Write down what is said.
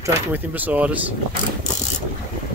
Tracking with him beside us.